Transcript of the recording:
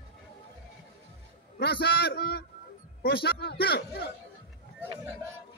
Brassard, prochain.